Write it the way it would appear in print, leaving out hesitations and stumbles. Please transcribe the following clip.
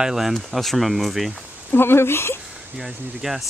Hi, Lynn. That was from a movie. What movie? You guys need to guess.